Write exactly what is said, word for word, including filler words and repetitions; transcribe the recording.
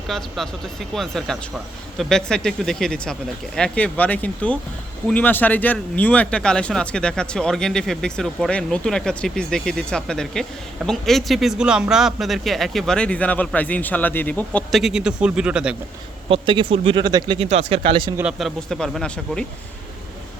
কাজ প্লাস হচ্ছে সিকোয়েন্সের কাজ করা। তো ব্যাক সাইডটা একটু দেখিয়ে দিচ্ছি আপনাদেরকে। একেবারে কিন্তু পূর্ণিমা শাড়িজের নিউ একটা কালেকশন আজকে দেখাচ্ছি, অর্গেন্ডি ফেব্রিক্সের উপরে নতুন একটা থ্রি পিস দেখিয়ে দিচ্ছে আপনাদেরকে। এবং এই থ্রি পিসগুলো আমরা আপনাদেরকে একেবারে রিজনেবল প্রাইসে ইনশাল্লাহ দিয়ে দিব। প্রত্যেকে কিন্তু ফুল ভিডিওটা দেখবেন, প্রত্যেকে ফুল ভিডিওটা দেখলে কিন্তু আজকের কালেকশনগুলো আপনারা বুঝতে পারবেন আশা করি।